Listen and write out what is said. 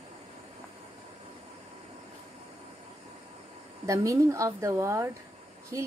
The meaning of the word hill.